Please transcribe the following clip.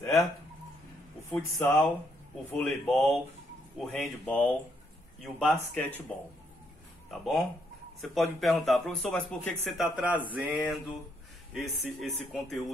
Certo? O futsal, o voleibol, o handball e o basquetebol, tá bom? Você pode me perguntar: professor, mas por que que você está trazendo esse conteúdo?